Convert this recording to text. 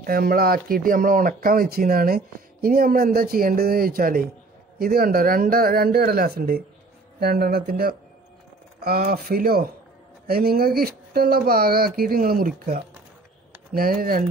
നമ്മളാക്കിയിട്ട് നമ്മൾ ഉണക്കാൻ വെച്ചിരുന്നതാണ്. ഇനി നമ്മൾ എന്താ ചെയ്യേണ്ടതെന്ന് ചോദിച്ചാലേ, ഇത് കണ്ടോ, രണ്ട് കടലാസുണ്ട്. രണ്ടെണ്ണത്തിന്റെ ഹാഫിലോ അത് നിങ്ങൾക്ക് ഇഷ്ടമുള്ള ഭാഗമാക്കിയിട്ട് നിങ്ങൾ മുറിക്കുക. ഞാൻ രണ്ട്.